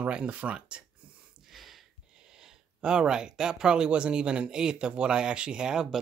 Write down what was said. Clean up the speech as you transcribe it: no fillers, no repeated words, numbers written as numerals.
Right in the front. All right, that probably wasn't even an eighth of what I actually have, but